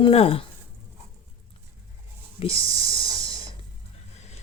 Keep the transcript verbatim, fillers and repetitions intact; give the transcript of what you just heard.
Na. Bis.